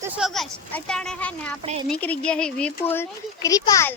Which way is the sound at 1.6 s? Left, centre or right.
Centre.